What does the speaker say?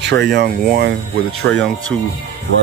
Trae Young 1 with a Trae Young 2 right.